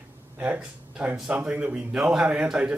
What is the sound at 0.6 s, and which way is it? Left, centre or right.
Speech, centre.